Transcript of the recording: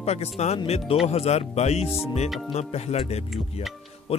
पाकिस्तान में 2022 में अपना पहला डेब्यू किया और।